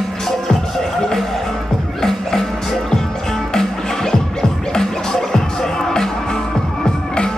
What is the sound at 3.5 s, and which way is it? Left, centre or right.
Music, centre.